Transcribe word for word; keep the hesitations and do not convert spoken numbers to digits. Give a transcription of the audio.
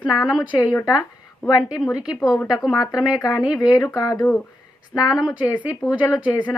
స్నానము చేయుట వంటి మురికి పోవుటకు మాత్రమే కాని వేరు కాదు. స్నానము చేసి పూజలు చేసిన.